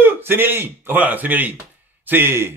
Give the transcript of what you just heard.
C'est Méry. Enfin, c'est Méry. C'est